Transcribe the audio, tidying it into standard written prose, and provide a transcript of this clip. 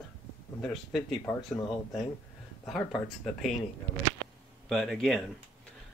There's 50 parts in the whole thing. The hard part's the painting of it. But again,